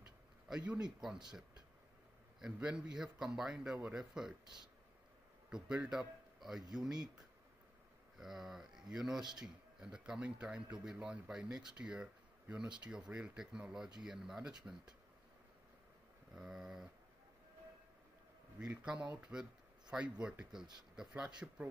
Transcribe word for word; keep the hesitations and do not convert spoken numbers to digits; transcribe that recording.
A unique concept. And when we have combined our efforts to build up a unique uh, university in the coming time to be launched by next year, University of Rail Technology and Management, uh, we'll come out with five verticals. The flagship program.